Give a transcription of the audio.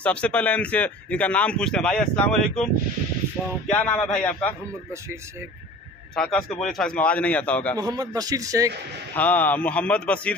सबसे पहले इनसे इनका नाम पूछते हैं। भाई अस्सलाम वालेकुम, क्या नाम है भाई आपका? मोहम्मद बशीर शेख। थोड़ा को बोले, थोड़ा इसमें आवाज़ नहीं आता होगा। मोहम्मद बशीर शेख। हाँ, मोहम्मद बशीर।